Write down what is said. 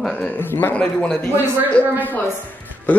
You might want to do one of these. Wait, where are my clothes? Look